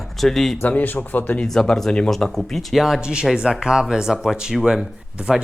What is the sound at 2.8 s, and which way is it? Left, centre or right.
Speech, centre.